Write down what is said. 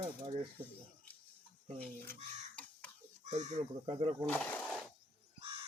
బాగా వేసుకుంటాం. కలిపినప్పుడు కదలకుండా.